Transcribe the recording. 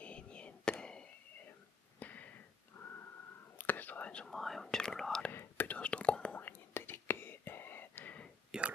E niente, questo insomma è un cellulare piuttosto comune, niente di che. Io